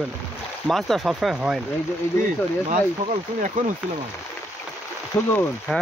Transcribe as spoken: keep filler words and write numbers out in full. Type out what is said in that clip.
মাছ তো সবসময় হয় না। এই যে এই যে মাছ সকাল তুমি এখন হচ্ছিল মাছ সুজন। হ্যাঁ।